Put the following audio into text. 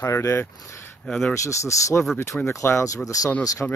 Entire day. And there was just this sliver between the clouds where the sun was coming.